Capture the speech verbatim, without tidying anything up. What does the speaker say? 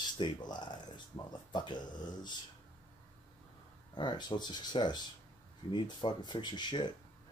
Stabilized, motherfuckers. Alright, so it's a success. If you need to fucking fix your shit.